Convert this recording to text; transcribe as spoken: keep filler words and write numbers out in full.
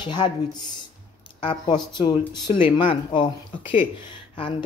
She had with Apostle Suleman. Oh, okay. And.